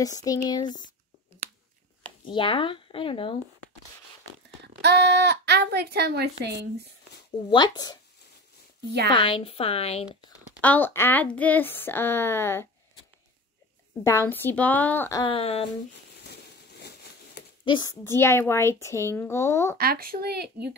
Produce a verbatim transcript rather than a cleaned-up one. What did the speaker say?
This thing is, yeah, I don't know. Uh, add like ten more things. What? Yeah. Fine, fine. I'll add this, uh, bouncy ball, um, this D I Y tangle. Actually, you